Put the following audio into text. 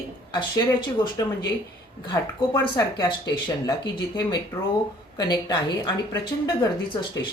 आश्चर्याची गोष्ट म्हणजे घाटकोपरसारख्या स्टेशनला, की जिथे मेट्रो कनेक्ट आहे आणि प्रचंड गर्दीचं स्टेशन.